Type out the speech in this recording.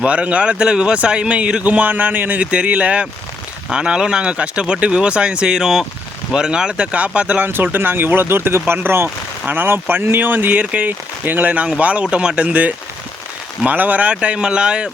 வருங்காலத்தில் விவசாயமே இருக்குமான்னு எனக்கு தெரியல. ஆனாலும் நாங்கள் கஷ்டப்பட்டு விவசாயம் செய்கிறோம். வருங்காலத்தை காப்பாற்றலான்னு சொல்லிட்டு நாங்கள் இவ்வளோ தூரத்துக்கு பண்ணுறோம். ஆனாலும் பண்ணியும் இந்த இயற்கை எங்களை நாங்கள் வாழ விட்ட மாட்டேங்குது. மழை வரா டைமெல்லாம்.